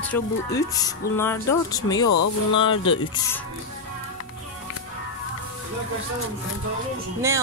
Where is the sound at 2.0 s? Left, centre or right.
Left.